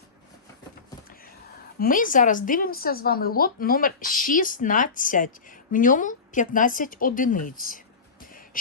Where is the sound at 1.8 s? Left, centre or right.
Left.